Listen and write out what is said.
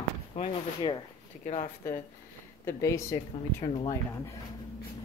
Going over here to get off the basic, let me turn the light on.